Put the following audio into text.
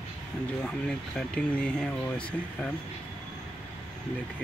जो हमने कटिंग ली है वो ऐसे आप देखिए।